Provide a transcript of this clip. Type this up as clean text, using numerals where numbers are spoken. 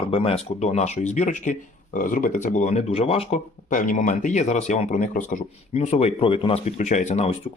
BMS до нашої збірочки. Зробити це було не дуже важко. Певні моменти є, зараз я вам про них розкажу. Мінусовий провід у нас підключається на ось цю.